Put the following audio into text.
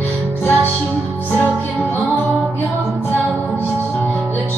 Ptasim wzrokiem objął całość, lecz